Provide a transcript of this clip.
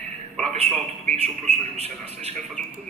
Olá pessoal, tudo bem? Sou o professor Júlio César Sanches, quero fazer um